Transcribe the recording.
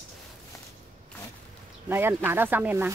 那要拿到上面吗？